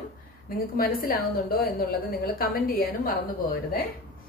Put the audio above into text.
നിങ്ങൾക്ക് മനസ്സിലാവുന്നുണ്ടോ എന്നുള്ളത് നിങ്ങൾ കമന്റ് ചെയ്യാനും മറന്നു പോകരുതേ.